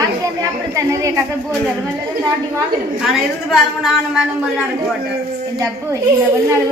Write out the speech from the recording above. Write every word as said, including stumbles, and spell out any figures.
அப்படித்தான் நிறைய கசப்பு வரும், தாண்டி வாழணும். ஆனா இருந்து பாருங்க, நானும் மனும் வெளிநாடு போட்டேன். இந்த அப்போ இந்த வெளிநாடு.